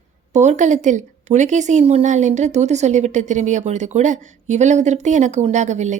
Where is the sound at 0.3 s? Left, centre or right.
Right.